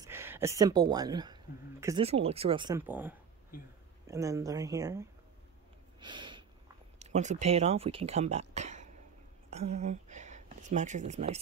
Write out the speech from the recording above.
A simple one. Because this one looks real simple. Yeah. And then right here. Once we pay it off, we can come back. This mattress is nice.